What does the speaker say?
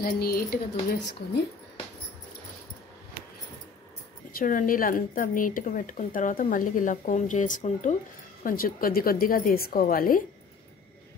ఇలా నీట్గా దువ్వేసుకొని చూడండి, ఇలా అంతా నీట్గా పెట్టుకున్న తర్వాత మళ్ళీ ఇలా కోమ్ చేసుకుంటూ కొంచెం కొద్ది కొద్దిగా తీసుకోవాలి.